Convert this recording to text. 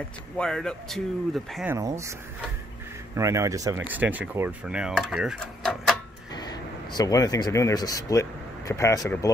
Wired up to the panels. And right now I just have an extension cord for now here. So one of the things I'm doing, there's a split capacitor blow.